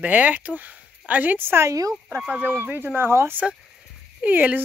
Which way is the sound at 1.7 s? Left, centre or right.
Right.